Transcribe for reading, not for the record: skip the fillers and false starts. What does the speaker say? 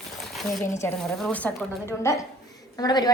ബെന്നി ചേട്ടൻ കുറേ ഫ്രൂട്ട്സൊക്കെ കൊണ്ടുവന്നിട്ടുണ്ട്. നമ്മുടെ പരിപാടി.